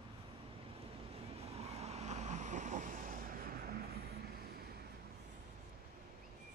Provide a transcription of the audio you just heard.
(no speech)